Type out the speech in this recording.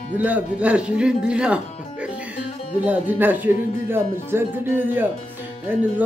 Dina, dina şîrin dina. Dina, dina şîrin dina, mi çetin ya. Enî.